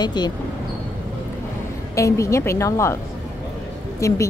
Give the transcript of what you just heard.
Ces es Npis nyob pem no lawm. Ces Npis